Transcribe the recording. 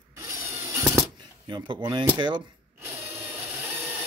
You want to put one in, Caleb?